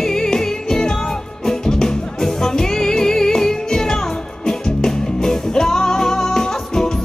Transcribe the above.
Mě rád a měj mě rád, láskou.